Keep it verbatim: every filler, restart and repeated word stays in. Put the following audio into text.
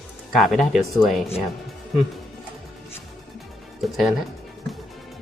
กาดไปได้เดี๋ยวซวยนะครับ จบ turn ฮะ